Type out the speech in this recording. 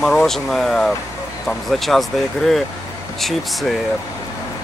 Мороженое там за час до игры, чипсы.